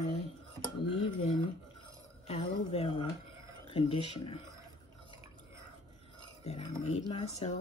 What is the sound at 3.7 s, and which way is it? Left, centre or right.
Speech, centre.